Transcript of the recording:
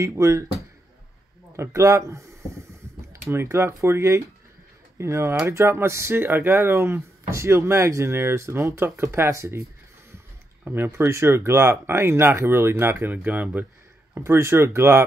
With a Glock, I mean Glock 48. You know, I dropped my I got sealed mags in there, so don't talk capacity. I mean, I'm pretty sure Glock, I ain't really knocking a gun, but I'm pretty sure Glock.